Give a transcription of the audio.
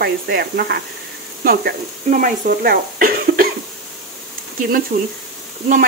ไปแซ่บเนาะค่ะ นอกจากหน่อไม้สดแล้ว กลิ่นมันฉุน หน่อไม้